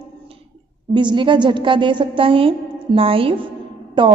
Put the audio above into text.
बिजली का झटका दे सकता है। नाइफ।